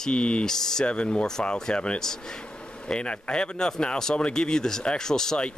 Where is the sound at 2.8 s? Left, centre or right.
Left.